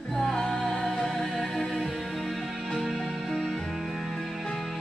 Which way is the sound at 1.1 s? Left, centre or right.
Centre.